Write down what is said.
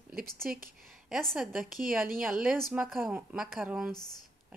Lipstick. Essa daqui é a linha Les Macarons.